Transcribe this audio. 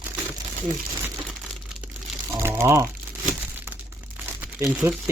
อ๋อ เป็นชุด